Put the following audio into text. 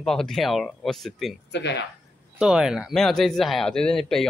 爆掉了，我死定了。这个呀？对了，没有这只还好，这只是备用。